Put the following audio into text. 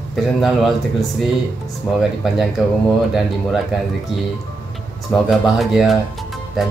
பிறந்தநாள் வாழ்த்துக்கள் Sri. Semoga dipanjangkan umur dan dimurahkan rezeki. Semoga bahagia dan.